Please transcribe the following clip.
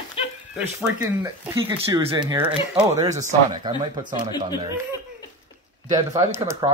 There's freaking Pikachu's in here. And oh, there's a Sonic. I might put Sonic on there. Deb, if I become a